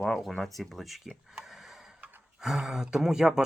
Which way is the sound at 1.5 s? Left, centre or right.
Centre.